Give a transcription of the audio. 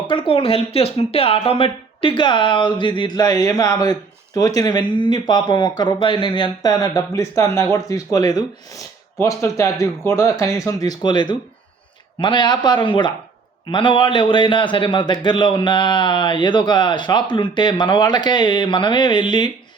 ఒకరికొకరు హెల్ప్ చేసుకుంటే ఆటోమేటిక్గా ఇది ఇట్లా ఏమి ఆమె తోచినవన్నీ పాపం ఒక్క రూపాయి నేను ఎంత డబ్బులు ఇస్తా అన్నా కూడా తీసుకోలేదు. పోస్టల్ ఛార్జీ కూడా కనీసం తీసుకోలేదు. మన వ్యాపారం కూడా మన వాళ్ళు ఎవరైనా సరే మన దగ్గరలో ఉన్న ఏదో ఒక షాపులు ఉంటే మన వాళ్ళకే మనమే వెళ్ళి.